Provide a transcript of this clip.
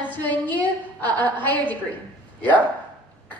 To a new, higher degree. Ya.